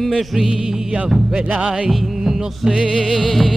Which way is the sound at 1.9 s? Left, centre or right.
Centre.